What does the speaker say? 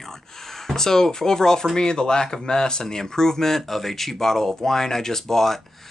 So overall for me, the lack of mess and the improvement of a cheap bottle of wine I just bought.